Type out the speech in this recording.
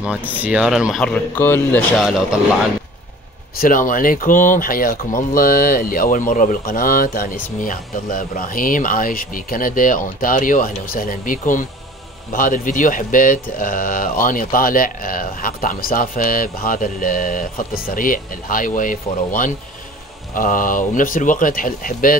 مالت السيارة، المحرك كله شاله وطلع. السلام عليكم، حياكم الله. اللي أول مرة بالقناة، أنا اسمي عبد الله إبراهيم، عايش بكندا أونتاريو. أهلا وسهلا بكم. بهذا الفيديو حبيت أني طالع حقطع مسافة بهذا الخط السريع ال highway 401، وبنفس الوقت حبيت.